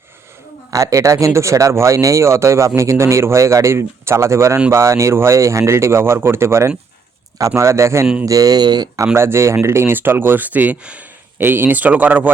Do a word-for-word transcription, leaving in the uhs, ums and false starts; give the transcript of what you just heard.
আর এটা কিন্তু সেটার ভয় নেই, অতএব আপনি কিন্তু নির্ভয়ে গাড়ি চালাতে পারেন বা নির্ভয়ে এই হ্যান্ডেলটি ব্যবহার করতে পারেন। আপনারা দেখেন যে আমরা যে হ্যান্ডেলটি ইনস্টল করছি, এই ইনস্টল করার পর।